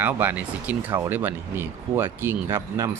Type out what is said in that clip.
เอาบาดนี้สิกินข้าวเด้บัดนี้ นี่คั่วกลิ้งครับ น้ำ